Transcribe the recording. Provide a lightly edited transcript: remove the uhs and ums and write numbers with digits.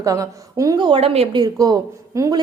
இருக்காங்க. உங்கள் உடம்பு எப்படி இருக்கோ உங்களுக்கு.